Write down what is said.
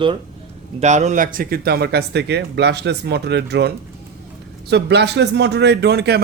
দারুণ লাগছে কিন্তু আমার কাছ থেকে ব্লাশলেস মোটরের drone. So brushless মোটরের ড্রোন।